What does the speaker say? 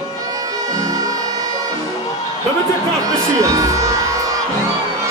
Let me take off the shield.